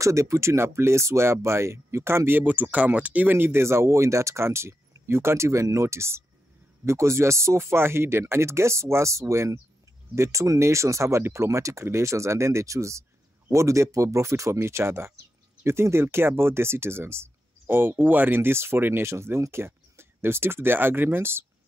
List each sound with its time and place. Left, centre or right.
0.0 s speech: right